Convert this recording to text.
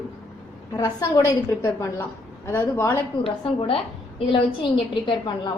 ரசம் கூட இது ப்ரிப்பேர் பண்ணலாம். அதாவது வாழைப்பூ ரசம் கூட இதில் வச்சு நீங்கள் ப்ரிப்பேர் பண்ணலாம்.